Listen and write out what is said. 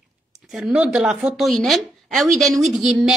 Ternuḍ-d la photo-inem, awi-d anwi d yemma-m.